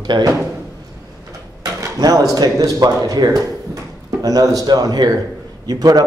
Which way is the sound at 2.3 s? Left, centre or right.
Right.